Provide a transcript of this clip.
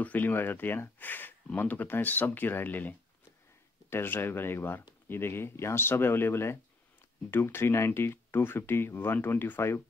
Feeling आ जाती है ना, मन तो करता है सबकी राइड ले लें, टेस्ट ड्राइव करें एक बार। ये देखिए यहाँ सब अवेलेबल है, ड्यूक 390, 250, 125।